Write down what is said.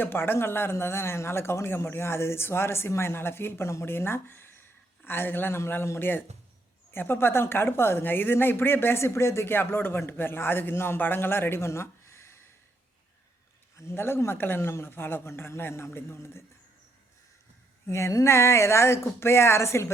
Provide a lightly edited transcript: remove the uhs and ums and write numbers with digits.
படங்கள்லாம் இருந்தால் தான் என்னால் கவனிக்க முடியும், அது சுவாரஸ்யமாக என்னால் ஃபீல் பண்ண முடியும்னா அதுக்கெல்லாம் நம்மளால் முடியாது. எப்போ பார்த்தாலும் கடுப்பாகுதுங்க. இதுனா இப்படியே பேசி இப்படியே தூக்கி அப்லோடு பண்ணிட்டு போயிடலாம். அதுக்கு இன்னும் படங்கள்லாம் ரெடி பண்ணோம். அந்தளவுக்கு மக்கள் என்ன நம்மளை ஃபாலோ பண்ணுறாங்களா என்ன அப்படின்னு தோணுது. இங்கே என்ன ஏதாவது குப்பையாக அரசியல்.